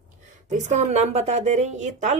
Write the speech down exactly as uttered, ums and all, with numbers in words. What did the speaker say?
तो इसका हम नाम बता दे रहे हैं, ये ताल।